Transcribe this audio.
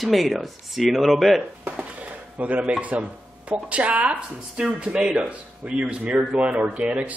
Tomatoes. See you in a little bit. We're gonna make some pork chops and stewed tomatoes. We use Muirglen organic